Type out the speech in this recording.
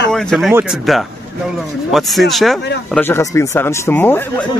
Temmut, tedda. Wa tessin ca? Raja xas pinsa ɣa nec temmut.